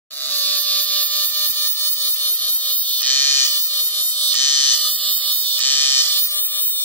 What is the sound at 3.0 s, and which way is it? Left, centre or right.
Fire alarm, left.